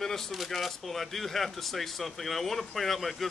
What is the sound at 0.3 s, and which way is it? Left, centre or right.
Speech, centre.